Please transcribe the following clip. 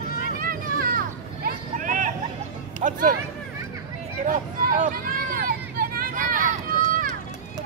Hudson, get up, up.